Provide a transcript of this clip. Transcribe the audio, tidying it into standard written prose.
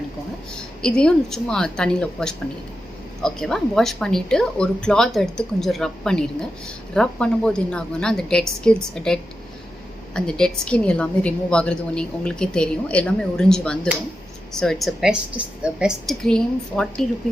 பண்ணிக்கோங்க. இதையும் சும்மா தண்ணியில் வாஷ் பண்ணிடுங்க, ஓகேவா? வாஷ் பண்ணிவிட்டு ஒரு கிளாத் எடுத்து கொஞ்சம் ரப் பண்ணிடுங்க. ரப் பண்ணும்போது என்ன ஆகும்னா, அந்த டெட் ஸ்கின் எல்லாமே ரிமூவ் ஆகுறது உங்களுக்கே தெரியும். எல்லாமே உறிஞ்சி வந்துடும். So it's a best best cream. 40 rupees.